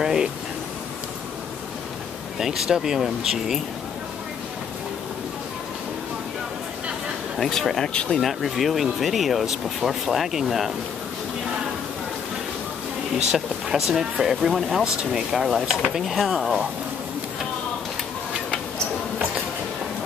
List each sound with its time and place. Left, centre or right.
0.0 s a sound: centre
2.3 s speech: centre
7.3 s speech: centre
7.9 s speech: left
8.2 s speech: centre
13.3 s speech: centre